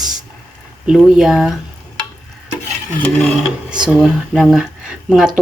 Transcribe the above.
Luya. Ayan. So, mga